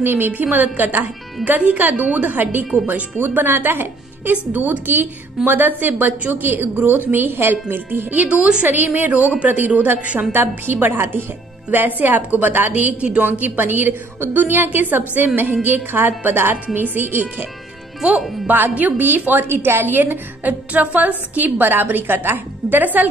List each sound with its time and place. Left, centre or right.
0.0 s a woman's voice: right
2.0 s a woman's voice: right
2.3 s a woman's voice: right
8.3 s a woman's voice: right
8.6 s a woman's voice: right
10.3 s a woman's voice: right
18.5 s a woman's voice: right
21.4 s a woman's voice: right